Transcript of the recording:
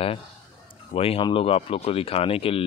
है, वही हम लोग आप लोग को दिखाने के।